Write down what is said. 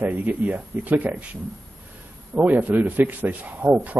how you get your click action. All you have to do to fix this whole